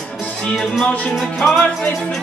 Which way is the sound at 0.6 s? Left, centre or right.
Centre.